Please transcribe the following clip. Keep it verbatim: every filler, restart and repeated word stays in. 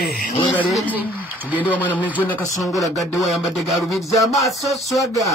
Webale, tugende wa mwana mulenzi Nakasongola gaddewo, ayambadde galubiriza amaaso swaga.